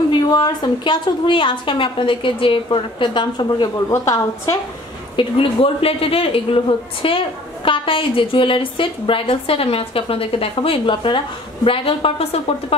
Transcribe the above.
Viewers, আমি কেয়া চৌধুরী। আজকে আমি আপনাদেরকে যে প্রোডাক্টের দাম সম্পর্কে বলবো তা হচ্ছে এগুলি গোল্ড প্লেটেডের, এগুলো হচ্ছে কাটাই যে jewellery set, bridal set আমি আজকে আপনাদেরকে দেখাবো। এগুলো আপনারা ব্রাইডাল পারপাসেও পড়তে পারবেন।